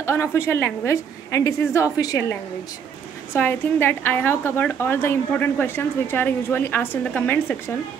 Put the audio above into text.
Unofficial language and this is the official language. So I think that I have covered all the important questions which are usually asked in the comment section.